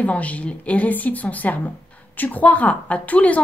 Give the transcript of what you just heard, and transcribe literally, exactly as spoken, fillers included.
Évangile et récite son sermon. Tu croiras à tous les